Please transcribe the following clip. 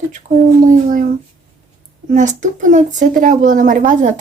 Милою. Наступне це треба було намалювати на